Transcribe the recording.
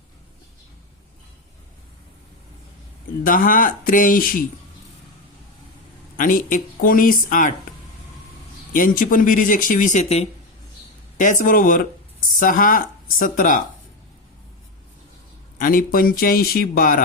10 83 आणि 19 8 यांची पण बेरीज 120 येते. त्याचबरोबर 6 17 आणि 85 12.